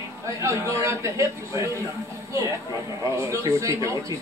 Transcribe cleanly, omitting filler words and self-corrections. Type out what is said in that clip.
Hey, oh, you going out the hip? Yeah. Oh, let's see what's he doing. What's he